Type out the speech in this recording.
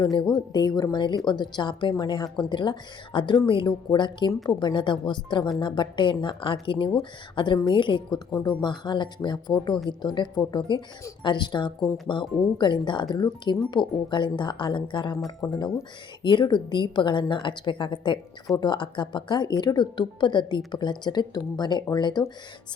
ನೀವು ದೇವ್ರ ಮನೇಲಿ ಒಂದು ಚಾಪೆ ಮಣೆ ಹಾಕ್ಕೊಂತಿರಲ್ಲ, ಅದ್ರ ಮೇಲೂ ಕೂಡ ಕೆಂಪು ಬಣ್ಣದ ವಸ್ತ್ರವನ್ನು, ಬಟ್ಟೆಯನ್ನು ಹಾಕಿ ನೀವು ಅದರ ಮೇಲೆ ಕೂತ್ಕೊಂಡು ಮಹಾಲಕ್ಷ್ಮಿಯ ಫೋಟೋ ಇತ್ತು ಅಂದರೆ ಫೋಟೋಗೆ ಅರಿಶಿನ, ಕುಂಕುಮ, ಹೂಗಳಿಂದ, ಅದರಲ್ಲೂ ಕೆಂಪು ಹೂಗಳಿಂದ ಅಲಂಕಾರ ಮಾಡಿಕೊಂಡು ನಾವು 2 ದೀಪಗಳನ್ನು ಹಚ್ಚಬೇಕಾಗತ್ತೆ. ಫೋಟೋ ಅಕ್ಕಪಕ್ಕ 2 ತುಪ್ಪದ ದೀಪಗಳು ಹಚ್ಚಿದ್ರೆ ತುಂಬಾ ಒಳ್ಳೆಯದು.